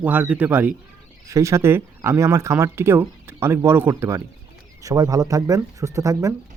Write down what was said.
উপহার দিতে পারি, সেই সাথে আমি আমার খামারটিকেও অনেক বড় করতে পারি। সবাই ভালো থাকবেন, সুস্থ থাকবেন।